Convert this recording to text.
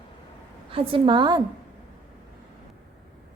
하지만.